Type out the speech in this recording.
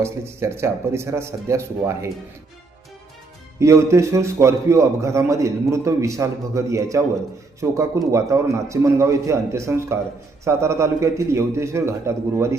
असल्याची चर्चा परिसरात सध्या सुरू आहे. यवतेश्वर स्कॉर्पिओ अपघातामधील मृत विशाल भगत याच्यावर शोकाकुल वातावरणात चिमणगाव येथे अंत्यसंस्कार. सातारा तालुक्यातील यवतेश्वर घाटात गुरुवारी.